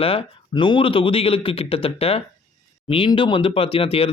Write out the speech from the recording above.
100 தொகுதிகளுக்கு கிட்டத்தட்ட மீண்டும் வந்து பார்த்தீங்கன்னா தேர்தல்.